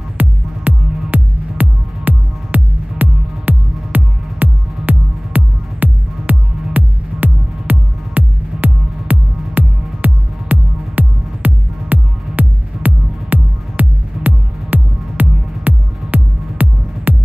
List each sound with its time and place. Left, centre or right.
0.2 s music: right